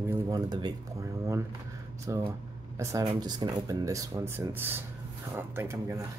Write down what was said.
I really wanted the Vaporium one, so I decided I'm just gonna open this one since I don't think I'm gonna